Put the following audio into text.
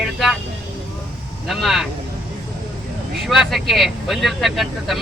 ಹೇಳ್ತಾ ನಮ್ಮ ವಿಶ್ವಾಸಕ್ಕೆ ಬಂದಿರತಕ್ಕಂಥ.